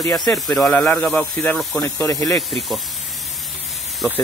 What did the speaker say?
Ser, pero a la larga va a oxidar los conectores eléctricos. Los